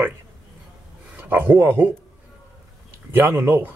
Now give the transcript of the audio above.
Aho, aho. Yano no.